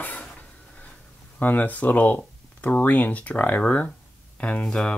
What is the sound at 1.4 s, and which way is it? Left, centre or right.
Speech, left.